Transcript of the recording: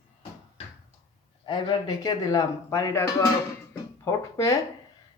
এবার ঢেকে দিলাম, পানিটা ফুটবে।